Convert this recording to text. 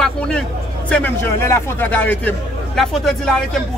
Pa konnen. Se menm jan lè Lafontan te arete m. Lafontan di l arete m pou.